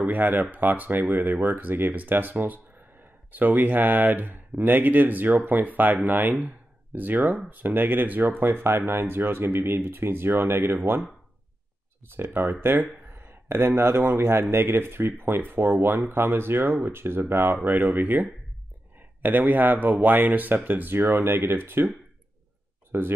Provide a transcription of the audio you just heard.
We had to approximate where they were because they gave us decimals. So we had negative 0.590. So negative 0.590 is going to be between 0 and negative 1. Let's say about right there. And then the other one we had negative 3.41 comma 0, which is about right over here. And then we have a y-intercept of 0, negative 2. So 0.